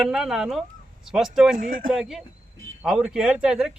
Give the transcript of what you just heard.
ನಾನು ಸ್ಪಷ್ಟವಾಗಿ ನೀಟಾಗಿ ಅವ್ರು ಕೇಳ್ತಾ ಇದ್ರೆ.